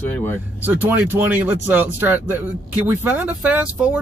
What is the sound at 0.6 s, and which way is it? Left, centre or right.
Speech, centre.